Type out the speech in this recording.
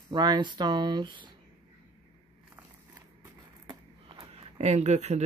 Rhinestones. In good condition.